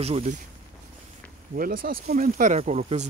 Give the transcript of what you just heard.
Judec. Voi lăsați comentarii acolo, că